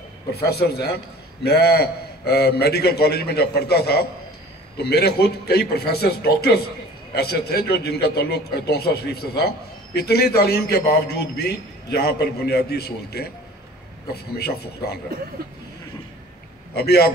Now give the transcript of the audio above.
Professors हैं। मैं medical college में जब पढ़ता था तो मेरे खुद कई प्रोफेसर्स, डॉक्टर्स ऐसे थे जो जिनका ताल्लुक तौंसा शरीफ से था। इतनी तालीम के बावजूद भी यहाँ पर बुनियादी सहूलतें का हमेशा फुकदान रहा। अभी आप।